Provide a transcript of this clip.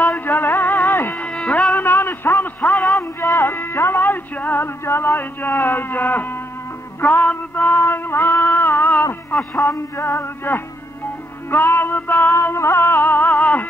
Gəl, ey, verməmişəm salam gəl, gəl ay gəl, gəl ay gəl, gəl. Qar dağlar aşan gəl, gəl, qar dağlar.